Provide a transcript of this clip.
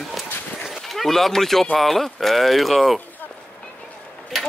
Hoe laat moet ik je ophalen? Hey Hugo.